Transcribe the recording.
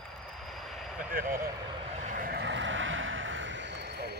Ja.